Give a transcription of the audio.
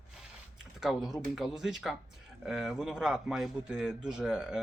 Така от грубенька лозичка. Виноград має бути дуже.